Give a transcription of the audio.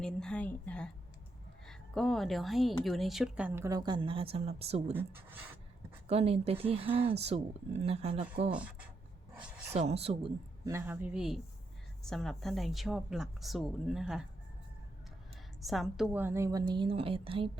น้นให้นะคะ ก็เดี๋ยวให้อยู่ในชุดกันก็แล้วกันนะคะสำหรับ0ก็เน้นไปที่ 50 นะคะ แล้วก็ 20 นะคะพี่ๆสำหรับท่านใดชอบหลัก0นะคะ3ตัวในวันนี้น้องเอสให้